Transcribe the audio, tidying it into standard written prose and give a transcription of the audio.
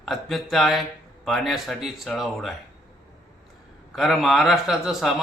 आत्महत्या आहे, पाण्यासाठी चढाओढ आहे. कारण महाराष्ट्राचं.